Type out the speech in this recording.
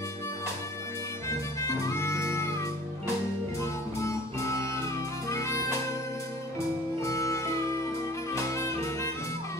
(no speech)